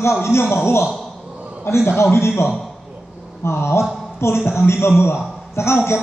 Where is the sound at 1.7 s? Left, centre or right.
Left.